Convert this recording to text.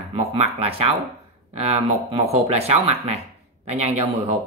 Một mặt là 6, một hộp là 6 mặt này, ta nhân cho 10 hộp.